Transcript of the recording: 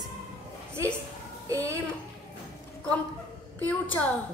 This is computer.